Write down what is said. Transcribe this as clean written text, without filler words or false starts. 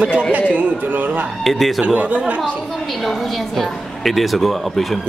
မကျော်ဖြတ်ချင်ဘူးကျွန်တော်တို့က 8 days ago. ပထမဦးဆုံးဒီလိုဘူးချင်းဆရာ။ 8 days ago operation.